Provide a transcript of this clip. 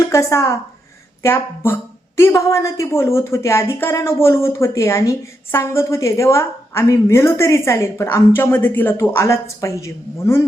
कसा त्या भक्तिभावानं ती बोलवत होते, अधिकारानं बोलवत होते आणि सांगत होते, देवा आम्ही मेलो तरी चालेल पण आमच्या मदतीला तो आलाच पाहिजे. म्हणून.